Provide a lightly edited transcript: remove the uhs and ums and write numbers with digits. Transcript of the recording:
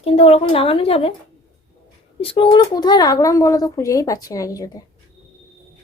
কিন্তু ওরকম লাগানো যাবে। স্ক্রুগুলো কোথায় রাখলাম বলো তো, খুঁজেই পাচ্ছি না কিছুতে।